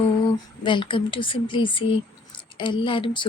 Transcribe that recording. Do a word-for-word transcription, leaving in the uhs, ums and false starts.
Welcome to Simpleasy. എല്ലാവരും.